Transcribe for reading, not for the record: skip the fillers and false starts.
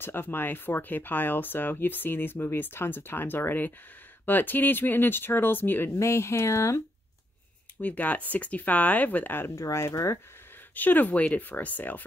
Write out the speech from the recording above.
of my 4K pile, so you've seen these movies tons of times already. But Teenage Mutant Ninja Turtles, Mutant Mayhem. We've got 65 with Adam Driver. Should have waited for a sale for